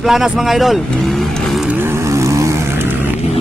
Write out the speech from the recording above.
Planas, mga idol.